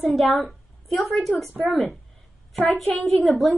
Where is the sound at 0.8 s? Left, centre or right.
Centre.